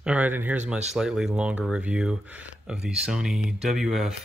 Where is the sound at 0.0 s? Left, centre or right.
Centre.